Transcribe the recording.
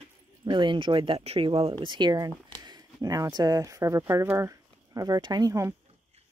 Really enjoyed that tree while it was here, and now it's a forever part of our tiny home.